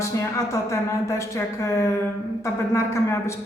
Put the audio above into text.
Właśnie oto ten deszcz, jak ta bednarka miała być.